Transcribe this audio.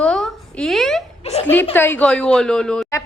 એ slip થઈ ગયું. ઓલો.